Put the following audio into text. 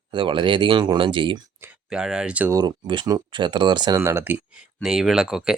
അത് വളരെയധികം ഗുണം ചെയ്യും. വ്യാഴാഴ്ച തോറും വിഷ്ണു ക്ഷേത്ര ദർശനം നടത്തി നെയ്വിളക്കൊക്കെ.